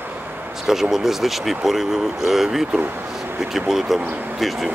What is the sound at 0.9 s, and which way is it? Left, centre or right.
Speech, centre.